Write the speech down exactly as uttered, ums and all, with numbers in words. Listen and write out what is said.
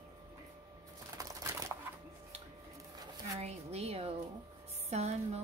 All right, Leo, Sun, Moon,